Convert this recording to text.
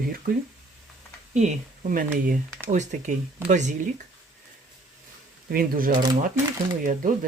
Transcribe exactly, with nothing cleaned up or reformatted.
Гіркою. І у мене є ось такий базилік. Він дуже ароматний, тому я додаю.